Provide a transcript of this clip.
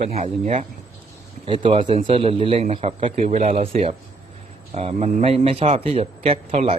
ปัญหาอย่างเงี้ย ไอตัวเซ็นเซอร์เรือนเร่งนะครับ ก็คือเวลาเราเสียบ มันไม่ชอบที่จะแก๊กเท่าไหร่